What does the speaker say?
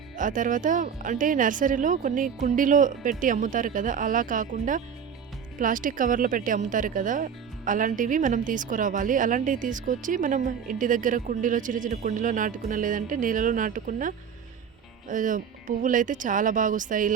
ఆ తర్వాత అంటే నర్సరీలో కొన్ని కుండీలో పెట్టి అమ్ముతారు కదా, అలా కాకుండా ప్లాస్టిక్ కవర్లో పెట్టి అమ్ముతారు కదా, అలాంటివి మనం తీసుకురావాలి. అలాంటివి తీసుకొచ్చి మనం ఇంటి దగ్గర కుండీలో, చిన్న చిన్న కుండీలో నాటుకున్న లేదంటే నేలలో నాటుకున్న పువ్వులు అయితే చాలా బాగా వస్తాయి.